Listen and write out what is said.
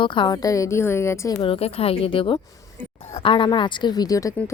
খাওয়াটা রেডি হয়ে গেছে, এবার ওকে খাইয়ে দেবো। আর আমার আজকের ভিডিওটা কিন্তু